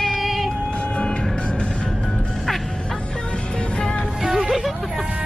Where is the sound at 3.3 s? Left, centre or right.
Left.